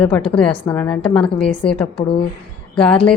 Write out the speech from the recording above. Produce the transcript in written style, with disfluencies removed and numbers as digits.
పట్టుకుని వేస్తున్నాను. అంటే మనకు వేసేటప్పుడు గారెలు.